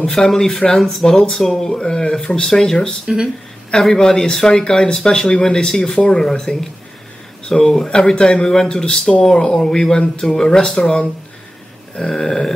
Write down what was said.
Family, friends, but also from strangers. Everybody is very kind, especially when they see a foreigner, I think. So every time we went to the store or we went to a restaurant,